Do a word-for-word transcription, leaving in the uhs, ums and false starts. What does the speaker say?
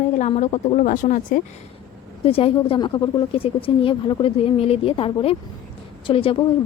হয়ে গেলে আমারও কতগুলো বাসন আছে। তো যাই হোক, জামা কাপড়গুলো কেচে কুচে নিয়ে ভালো করে ধুয়ে মেলে দিয়ে তারপরে চলে যাবো।